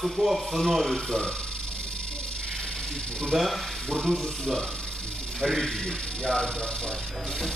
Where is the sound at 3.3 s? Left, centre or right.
Centre.